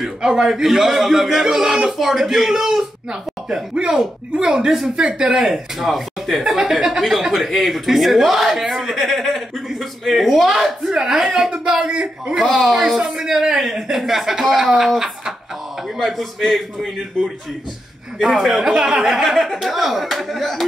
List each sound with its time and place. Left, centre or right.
0.0 s a man's voice: centre
5.4 s a man's voice: centre
6.4 s a man's voice: centre
12.4 s a man's voice: centre
12.7 s a man's voice: centre
16.0 s a man's voice: centre
18.2 s a man's voice: centre
18.7 s a man's voice: centre